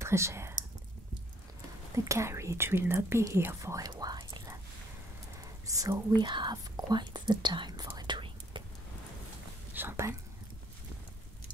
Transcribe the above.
Très cher. The carriage will not be here for a while, so we have quite the time for a drink. Champagne?